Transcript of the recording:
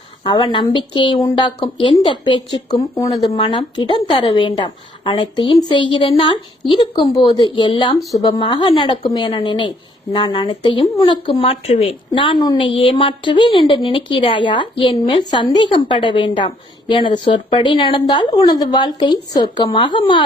அவ நம்பிக்கையை உண்டாக்கும் எந்த பேச்சுக்கும் உனது மனம் இடம் தர வேண்டாம். அனைத்தையும் செய்கிற நான் இருக்கும்போது எல்லாம் சுபமாக நடக்கும் என நினை. நான் அனைத்தையும் உனக்கு மாற்றுவேன். நான் உன்னை ஏமாற்றுவேன் என்று நினைக்கிறாயா? என் மேல் சந்தேகம் பட வேண்டாம். எனது சொற்படி நடந்தால் உனது வாழ்க்கை சொர்க்கமாக மாறும்.